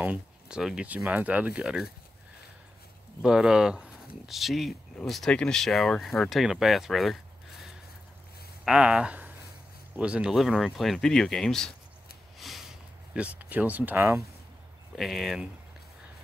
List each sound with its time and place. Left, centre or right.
0.0 s a sound: centre
0.6 s speech: centre
0.8 s speech: centre
3.2 s speech: centre
8.6 s speech: centre
10.3 s speech: centre
12.4 s a sound: centre
13.2 s speech: centre
15.0 s speech: centre